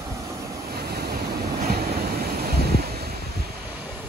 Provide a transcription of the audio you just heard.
(no speech)